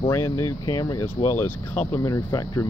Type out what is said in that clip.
Brand new Camry, as well as complimentary factory